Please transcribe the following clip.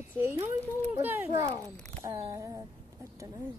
No more of them. France. I don't know.